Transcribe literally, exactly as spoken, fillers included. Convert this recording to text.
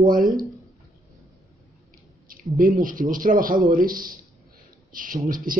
Cual vemos que los trabajadores son especialistas.